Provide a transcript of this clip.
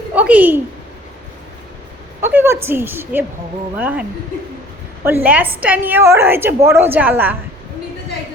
ও কি, ও কি করছিস? এ ভগবান, ও ল্যাসটা নিয়ে ওর হয়েছে বড় জ্বালা।